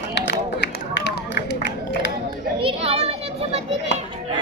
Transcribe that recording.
ನಿಮಿಷ ಬರ್ತೀನಿ.